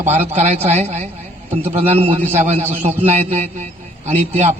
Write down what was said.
भारत करायचा आहे. पंतप्रधान मोदी साहेबांचं स्वप्न आहे ते आणि ते.